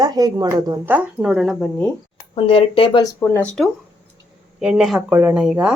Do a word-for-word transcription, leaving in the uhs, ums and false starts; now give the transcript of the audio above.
ಹೇಗೆ ಮಾಡೋದು ಅಂತ ನೋಡೋಣ ಬನ್ನಿ. ಒಂದೆರಡು ಟೇಬಲ್ ಸ್ಪೂನಷ್ಟು ಎಣ್ಣೆ ಹಾಕ್ಕೊಳ್ಳೋಣ ಈಗ.